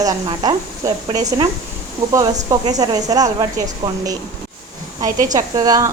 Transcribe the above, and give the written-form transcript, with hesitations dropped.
అనమాట. సో ఎప్పుడు వేసినా ఉప్పు పసుపు ఒకేసారి వేసేలా అలవాటు చేసుకోండి. అయితే చక్కగా.